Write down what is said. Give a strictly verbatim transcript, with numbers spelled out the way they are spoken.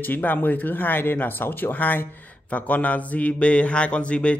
chín ba mươi thứ hai đây là sáu triệu hai và con giê bê hai con giê bê.